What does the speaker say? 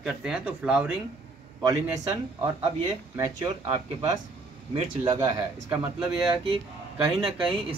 करते हैं तो फ्लावरिंग, पॉलिनेशन और अब ये मैच्योर आपके पास मिर्च लगा है। इसका मतलब यह है कि कहीं ना कहीं।